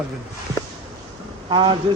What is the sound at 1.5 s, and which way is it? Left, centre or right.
Speech, centre.